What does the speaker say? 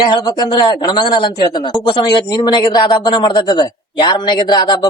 ಹೇಳ್ಬೇಕಂದ್ರ ಗಣಮಗನಲ್ಲ ಅಂತ ಹೇಳ್ತಾನ. ಬಸವಣ್ಣ ಇವತ್ ನಿನ್ ಮನ್ಯಾಗಿದ್ರ ಅದ ಹಬ್ಬನ ಮಾಡ್ತದ, ಯಾರ ಮನ್ಯಾಗಿದ್ರ ಅದ ಹಬ್ಬ.